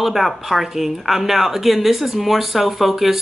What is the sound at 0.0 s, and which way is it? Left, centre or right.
A woman's voice, centre.